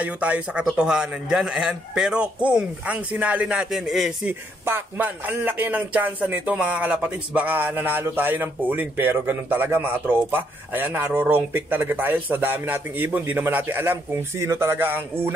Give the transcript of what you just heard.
Tayo sa katotohanan dyan. Ayan. Pero kung ang sinali natin eh si Pacman, ang laki ng tsansa nito mga kalapatids. Baka nanalo tayo ng pooling. Pero ganun talaga mga tropa. Ayan, naro-wrong pick talaga tayo sa dami nating ibon. Di naman natin alam kung sino talaga ang una.